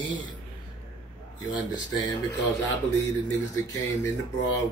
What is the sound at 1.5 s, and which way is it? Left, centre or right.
Speech, centre.